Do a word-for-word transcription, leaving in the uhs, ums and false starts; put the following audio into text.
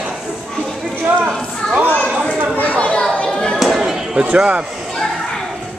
Good job. Oh, Good job.